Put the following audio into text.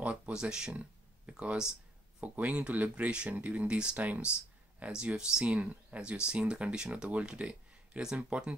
Or possession, because for going into liberation during these times, as you have seen, as you're seeing the condition of the world today, it is important.